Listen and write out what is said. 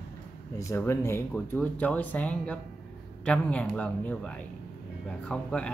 Thì sự vinh hiển của Chúa chói sáng gấp trăm ngàn lần như vậy, và không có ai.